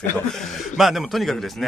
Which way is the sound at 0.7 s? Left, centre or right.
Centre.